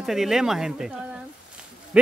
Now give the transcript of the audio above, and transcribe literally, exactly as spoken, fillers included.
Este dilema, gente.